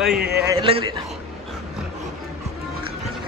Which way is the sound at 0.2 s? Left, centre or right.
Right.